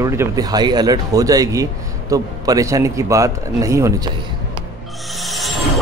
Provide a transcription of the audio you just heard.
जब high alert हो जाएगी तो परेशानी की बात नहीं होनी चाहिए।